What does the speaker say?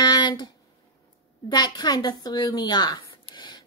And that kind of threw me off.